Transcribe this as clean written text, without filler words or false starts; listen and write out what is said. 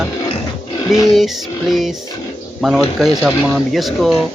Please, please, manood kayo sa mga videos ko.